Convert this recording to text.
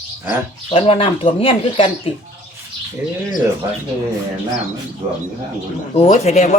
ฮะ ฝันว่าน้ำท่วมเฮียนคือกันติ เออฝันเลยน้ำมันท่วมอยู่ทางคุณน่ะ โอ้แสดงว่า